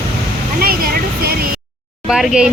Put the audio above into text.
ಅಣ್ಣ, ಇದೆರಡು ಸೇರಿ. ಬಾರ್ಗೈನ್.